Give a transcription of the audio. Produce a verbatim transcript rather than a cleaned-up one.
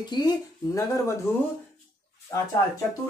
की नगर वधु आचार्य चतुर।